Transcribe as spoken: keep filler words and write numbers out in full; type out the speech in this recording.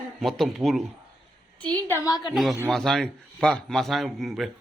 మొత్తం పూలు. ఇంగో మా సామి పా, మా సామి.